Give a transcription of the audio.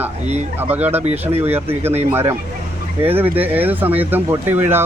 ഈ അപകട ഭീഷണി ഉയർത്തിയിരിക്കുന്ന ഈ മരം ഏത് സമയത്തും പൊട്ടി.